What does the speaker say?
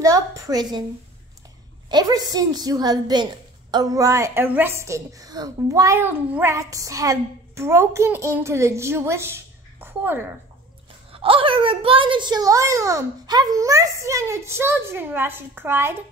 The prison. Ever since you have been arrested, wild rats have broken into the Jewish quarter. Oh, Ribono Shel Olam, have mercy on your children, Rashid cried.